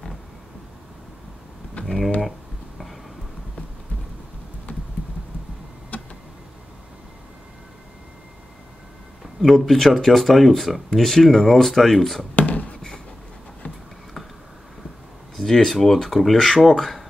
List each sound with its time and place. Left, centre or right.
1.8 s mechanisms: left
5.9 s tick-tock: left
9.4 s speech: centre
12.4 s a sound: left
15.3 s speech: centre